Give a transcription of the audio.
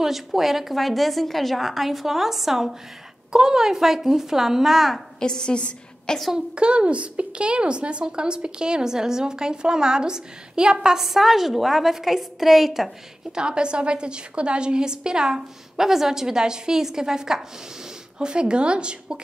De poeira que vai desencadear a inflamação. Como vai inflamar esses... São canos pequenos, né? São canos pequenos, eles vão ficar inflamados e a passagem do ar vai ficar estreita. Então a pessoa vai ter dificuldade em respirar. Vai fazer uma atividade física e vai ficar ofegante, porque